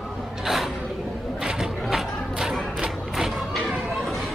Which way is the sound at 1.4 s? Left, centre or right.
Centre.